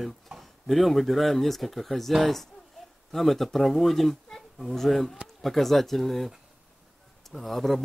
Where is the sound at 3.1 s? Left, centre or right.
Centre.